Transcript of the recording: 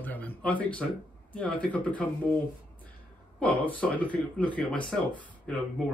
Then? I think so. Yeah, I think I've become more. Well, I've started looking at myself, you know, more.